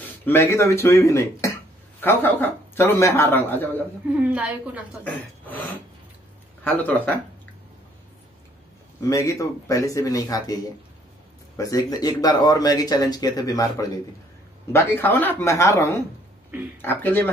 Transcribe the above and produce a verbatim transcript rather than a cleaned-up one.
Maggi तो अभी छुई भी नहीं। खाओ खाओ खाओ, चलो मैं हार रहा हूँ, आ जाओ आ जाओ। खा लो थोड़ा सा। मैगी तो पहले से भी नहीं खाती है ये, बस एक एक बार और मैगी चैलेंज किए थे, बीमार पड़ गई थी। बाकी खाओ ना आप, मैं हार रहा हूँ आपके लिए। मैं।